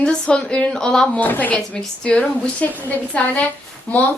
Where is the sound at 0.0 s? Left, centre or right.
Centre.